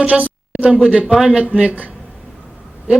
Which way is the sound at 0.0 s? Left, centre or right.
Right.